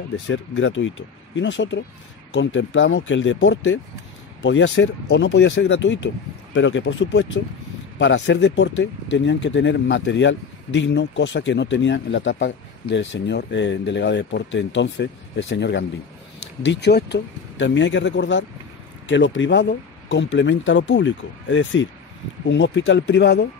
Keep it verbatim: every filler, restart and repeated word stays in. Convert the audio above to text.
De ser gratuito. Y nosotros contemplamos que el deporte podía ser o no podía ser gratuito, pero que por supuesto para hacer deporte tenían que tener material digno, cosa que no tenían en la etapa del señor eh, delegado de deporte entonces, el señor Gambín. Dicho esto, también hay que recordar que lo privado complementa lo público, es decir, un hospital privado.